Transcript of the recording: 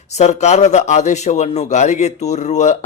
ಸರ್ಕಾರದ ಆದೇಶವನ್ನು ಗಾಳಿಗೆ ತೂರಿರುವ.